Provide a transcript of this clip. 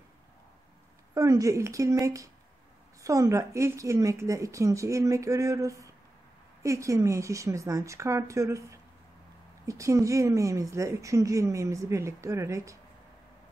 Önce ilk ilmek, sonra ilk ilmekle ikinci ilmek örüyoruz. İlk ilmeği şişimizden çıkartıyoruz. İkinci ilmeğimizle üçüncü ilmeğimizi birlikte örerek.